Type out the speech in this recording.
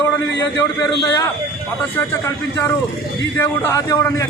దేవుడు ఏ దేవుడి పేరు ఉందయ్యా? మత స్వేచ్ఛ కల్పించారు. ఈ దేవుడు ఆ దేవుడు అని.